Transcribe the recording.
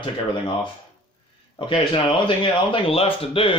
Took everything off. Okay, so now the only thing left to do